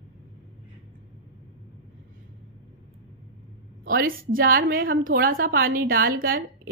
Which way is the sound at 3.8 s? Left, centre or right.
Right.